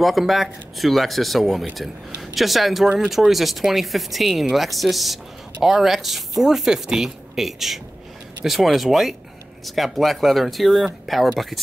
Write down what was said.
Welcome back to Lexus of Wilmington. Just adding to our inventory is this 2015 Lexus RX 450h. This one is white. It's got black leather interior, power bucket.